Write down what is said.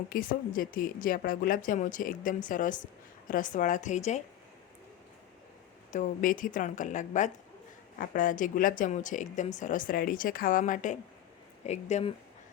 મૂકીશું, જેથી જે આપણા ગુલાબજાંબુ છે એકદમ સરસ રસવાળા થઈ જાય. તો 2થી 3 કલાક બાદ આપણા જે ગુલાબજાંબુ છે એકદમ સરસ રેડી છે ખાવા માટે. એકદમ.